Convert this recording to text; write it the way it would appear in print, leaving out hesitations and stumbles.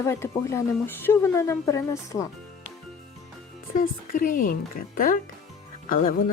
Давайте поглянемо, що вона нам принесла. Це скринька, так? Але вона